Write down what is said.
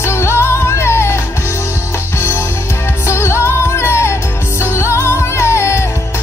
So lonely, so lonely, so lonely.